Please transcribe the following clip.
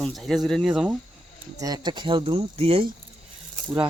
ঝাইরা ঝুড়ে নিয়ে যাবো, যে একটা খেয়াও দেবো দিয়েই পুরা।